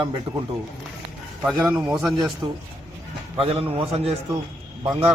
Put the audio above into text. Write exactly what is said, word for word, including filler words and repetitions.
పెట్టుకుంటూ ప్రజలను మోసం చేస్తూ ప్రజలను మోసం చేస్తూ బంగారం.